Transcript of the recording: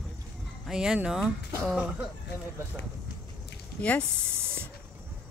Ayan, oh. Oh. Yes.